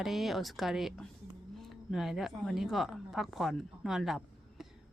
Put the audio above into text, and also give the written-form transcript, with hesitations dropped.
れお疲れ เหนื่อยแล้ว วันนี้ก็พักผ่อนนอนหลับ。